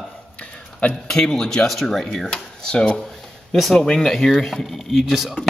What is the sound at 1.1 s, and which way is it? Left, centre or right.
Speech, centre.